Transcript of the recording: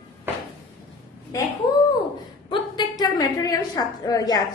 দেখো প্রত্যেকটার ম্যাটেরিয়াল।